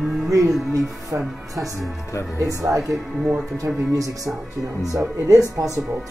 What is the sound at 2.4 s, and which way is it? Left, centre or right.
Speech, right.